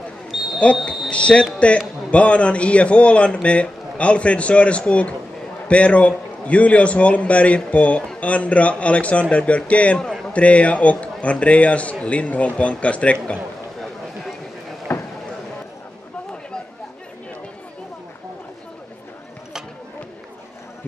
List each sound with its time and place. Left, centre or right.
0.3 s a sound: centre
1.1 s a man's voice: left
14.9 s vehicle: left